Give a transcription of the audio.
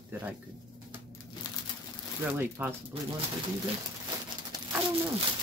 That I could really possibly want to do this. I don't know.